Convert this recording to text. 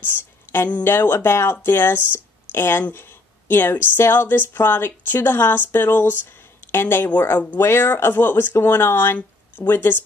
And know about this and, you know, sell this product to the hospitals, and they were aware of what was going on with this.